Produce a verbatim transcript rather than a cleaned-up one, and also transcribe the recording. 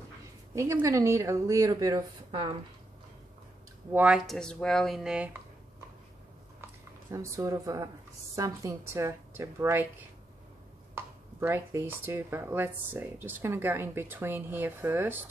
I think I'm gonna need a little bit of um, white as well in there. Some sort of a something to, to break break these two, but let's see. I'm just gonna go in between here first.